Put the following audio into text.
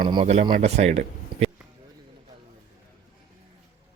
Muthalamada side.